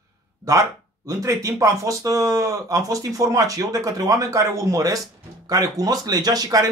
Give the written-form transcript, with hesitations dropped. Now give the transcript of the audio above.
Dar, între timp, am fost informat și eu de către oameni care urmăresc, care cunosc legea și care